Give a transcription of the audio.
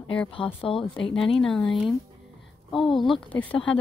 Aeropostale is $8.99. Oh, look, they still have